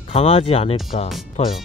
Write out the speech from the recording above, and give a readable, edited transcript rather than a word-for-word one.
강하지 않을까 싶어요.